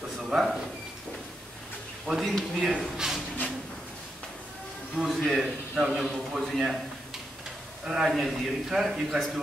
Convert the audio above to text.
Сова. Один твір дуже давнього походження, рання лірика, яка співала.